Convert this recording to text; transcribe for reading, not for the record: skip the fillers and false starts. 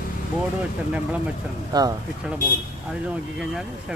Board വെച്ചിട്ടുണ്ട്, emblem വെച്ചിട്ടുണ്ട്, പിച്ചള ബോർഡ്. അതിൽ നോക്കിക്കഴിഞ്ഞാൽ.